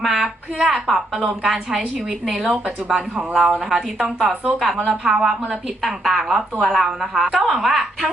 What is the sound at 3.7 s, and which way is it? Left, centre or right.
Speech, centre.